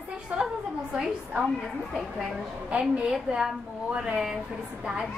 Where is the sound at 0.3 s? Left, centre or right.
Right.